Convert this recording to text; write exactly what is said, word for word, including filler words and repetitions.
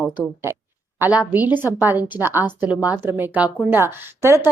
అవుతూ ఉంటాయి. అలా వీళ్ళు సంపాదించిన ఆస్తులు మాత్రమే కాకుండా తరతరాలు.